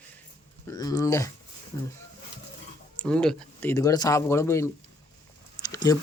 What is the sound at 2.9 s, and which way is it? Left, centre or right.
Speech, centre.